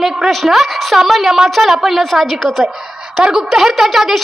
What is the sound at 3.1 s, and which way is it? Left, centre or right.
A woman's voice, centre.